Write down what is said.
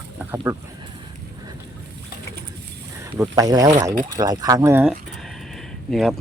นะครับ หลุดไปแล้วหลายหลายครั้งเลยนะ นี่ครับ